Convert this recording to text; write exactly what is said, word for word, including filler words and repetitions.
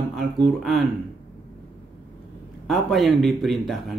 Al-Quran. Apa yang diperintahkan?